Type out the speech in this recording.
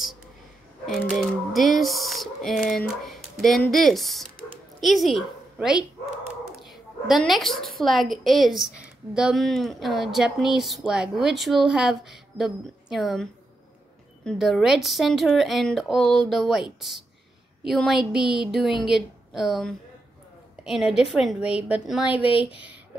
And then this, and then this. Easy, right? The next flag is the Japanese flag, which will have the red center and all the whites. You might be doing it in a different way, but my way.